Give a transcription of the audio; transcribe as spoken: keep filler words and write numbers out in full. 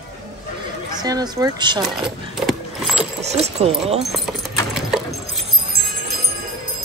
Santa's Workshop. This is cool.